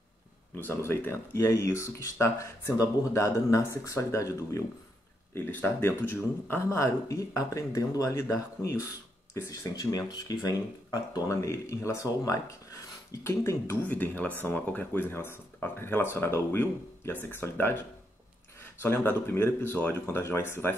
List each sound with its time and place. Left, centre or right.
0.6 s speech: left
5.3 s speech: left
13.8 s speech: left